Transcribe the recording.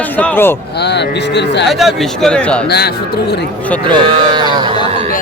17। হ্যাঁ, 20 করে চাই। 20 করে চাই। না, 17 করে। 17।